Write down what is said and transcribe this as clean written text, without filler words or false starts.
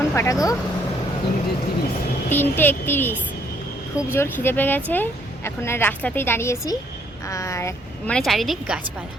কটা গো? 3:30। 3:31। খুব জোর খিদে পেয়ে গেছে, এখন আর রাস্তাতেই দাঁড়িয়েছি। আর মানে চারিদিক গাছপালা।